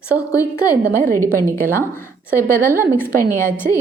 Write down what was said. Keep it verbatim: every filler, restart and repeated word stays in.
So குயிக்காக இந்த மாதிரி ரெடி பண்ணிக்கலாம். ஸோ இப்போ இதெல்லாம் மிக்ஸ் பண்ணியாச்சு.